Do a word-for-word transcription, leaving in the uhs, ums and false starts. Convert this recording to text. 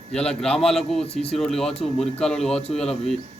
ఇలా గ్రామాలకు సీసీ రోడ్లు కావచ్చు, మురికాలువలు కావచ్చు, ఇలా.